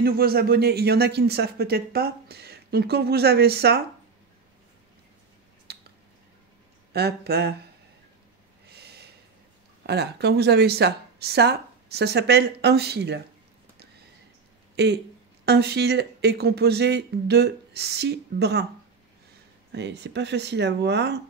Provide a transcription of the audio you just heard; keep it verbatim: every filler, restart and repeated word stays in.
Nouveaux abonnés, il y en a qui ne savent peut-être pas. Donc quand vous avez ça, hop, voilà, quand vous avez ça, ça, ça s'appelle un fil. Et un fil est composé de six brins. C'est pas facile à voir.